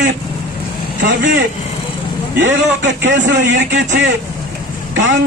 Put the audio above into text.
తవ్వి ఏదో ఒక కేసులో ఇరికించి కాంగ్రెస్.